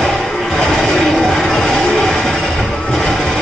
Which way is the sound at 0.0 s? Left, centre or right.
Centre.